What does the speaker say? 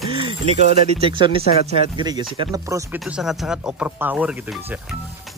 Ini kalau udah dicek sound ini sangat-sangat ngeri guys ya, karena Pro Speed itu sangat-sangat overpower gitu guys ya.